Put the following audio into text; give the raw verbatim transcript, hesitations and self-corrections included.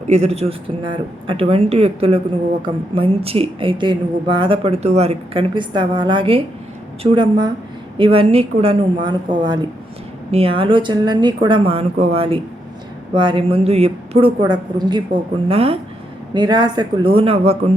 ఎదురు చూస్తున్నారు. అటువంటి వ్యక్తులకు నువ్వు ఒక మంచి అయితే నువ్వు బాధపడుతూ వారికి కనిపిస్తావా? అలాగే చూడమ్మా, ఇవన్నీ కూడా నువ్వు మానుకోవాలి. నీ ఆలోచనలన్నీ కూడా మానుకోవాలి. వారి ముందు ఎప్పుడు కూడా కృంగిపోకుండా, నిరాశకు లోనవ్వకుండా.